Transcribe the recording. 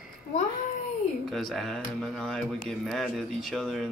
Why? Because Adam and I would get mad at each other.